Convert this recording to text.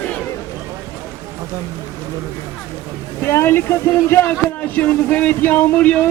Değerli katılımcı arkadaşlarımız, evet, yağmur yağıyor.